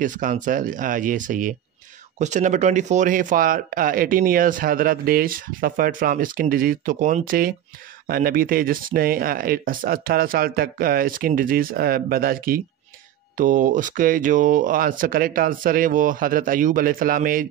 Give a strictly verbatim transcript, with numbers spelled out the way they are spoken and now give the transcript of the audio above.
इसका आंसर ये सही है। Question number twenty four है, For eighteen years Hazrat dash suffered from skin disease। तो कौन से नबी थे जिसने अट्ठारह साल तक स्किन डिजीज़ बर्दाश्त की? तो उसके जो answer, correct answer है, वो हज़रत अयूब अलैहिस्सलाम है।